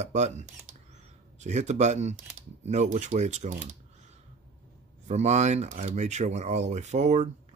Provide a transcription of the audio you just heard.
That button. So you hit the button, note which way it's going. For mine, I made sure it went all the way forward.